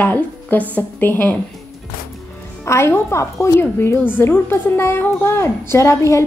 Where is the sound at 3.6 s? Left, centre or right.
Left.